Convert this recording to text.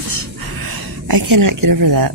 I cannot get over that.